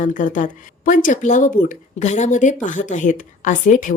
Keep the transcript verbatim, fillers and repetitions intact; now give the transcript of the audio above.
करतात, पण चपला व बूट घरामध्ये पाहत आहेत असे ठेव.